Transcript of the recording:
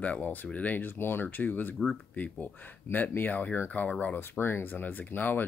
That lawsuit. It ain't just one or two. It's a group of people met me out here in Colorado Springs and has acknowledged.